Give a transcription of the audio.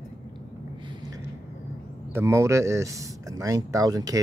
The motor is a 9000